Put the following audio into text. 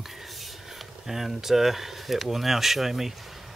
And it will now show me.